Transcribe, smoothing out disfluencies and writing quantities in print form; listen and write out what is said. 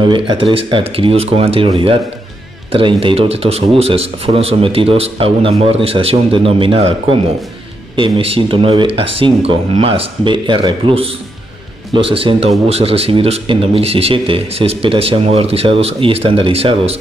M109A3 adquiridos con anterioridad. 32 de estos obuses fueron sometidos a una modernización denominada como M109A5 más BR Plus. Los 60 obuses recibidos en 2017 se espera sean modernizados y estandarizados.